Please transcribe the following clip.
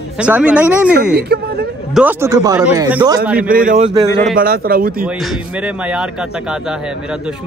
समी नहीं नहीं नहीं, दोस्तों के बारे में। दोस्त बड़ा सराउती वही मेरे मयार का तकाजा है, मेरा दुश्मन।